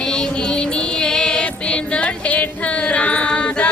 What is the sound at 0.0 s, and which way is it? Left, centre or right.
Music, centre.